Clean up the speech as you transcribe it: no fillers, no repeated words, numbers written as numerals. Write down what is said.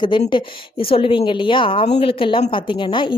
இருக்குதுன்ட்டு சொல்லுவீங்க இல்லையா, அவங்களுக்கெல்லாம் பார்த்தீங்கன்னா.